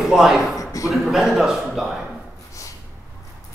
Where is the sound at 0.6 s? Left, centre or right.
Left.